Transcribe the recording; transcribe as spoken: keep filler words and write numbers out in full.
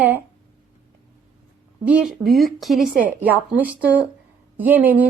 Bir büyük kilise yapmıştı. Yemen'in.